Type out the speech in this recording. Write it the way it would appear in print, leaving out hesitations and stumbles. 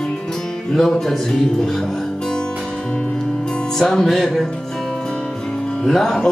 לא תזהיב לך צמרת.